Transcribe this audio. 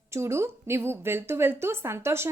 చూడు, నీవు వెళ్తూ వెళ్తూ సంతోషంగా.